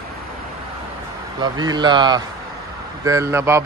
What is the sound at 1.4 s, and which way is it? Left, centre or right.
Speech, centre.